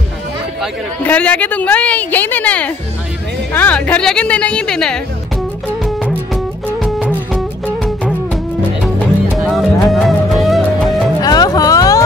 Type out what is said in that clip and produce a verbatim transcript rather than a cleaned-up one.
घर जाके दूंगा, यही देना है। हाँ घर जाके देना, यही देना है। ओहो।